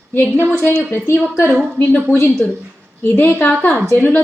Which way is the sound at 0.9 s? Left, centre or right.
Left.